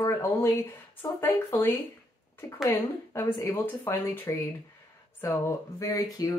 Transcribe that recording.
Only. So thankfully to Quinn, I was able to finally trade. So very cute.